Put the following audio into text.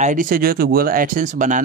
ID से जो है कि गूगल एडसेंस बनाना।